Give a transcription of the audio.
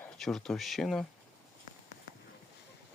Чортовщина.